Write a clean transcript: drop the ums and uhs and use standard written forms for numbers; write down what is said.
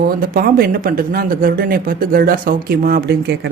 அந்த பாம்பு என்ன பண்ணுறதுன்னா அந்த கருடனை பார்த்து கருடா சௌக்கியமா அப்படின்னு கேட்கறது.